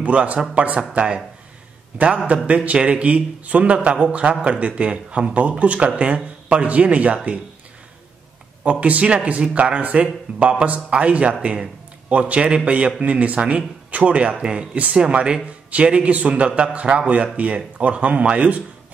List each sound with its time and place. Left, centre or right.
0.0 s a man's voice: right
2.2 s a man's voice: right
8.8 s a man's voice: right
17.1 s a man's voice: right